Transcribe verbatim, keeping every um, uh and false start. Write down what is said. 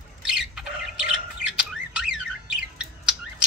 (no speech)